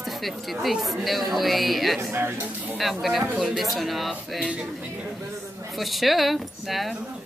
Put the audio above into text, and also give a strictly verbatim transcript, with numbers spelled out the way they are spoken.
fifty. There's no way I, I'm gonna pull this one off, and for sure, now.